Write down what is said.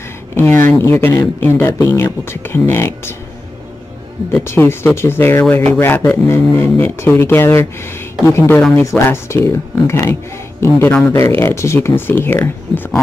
And you're going to end up being able to connect the two stitches there where you wrap it and then knit two together. You can do it on these last two, okay? You can do it on the very edge, as you can see here. It's